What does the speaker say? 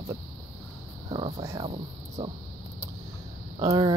But I don't know if I have them. So, all right.